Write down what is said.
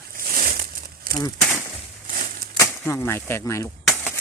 ต้อง งอกใหม่แตกใหม่ลูก